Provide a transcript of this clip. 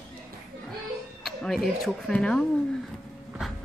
Ay ev çok fena.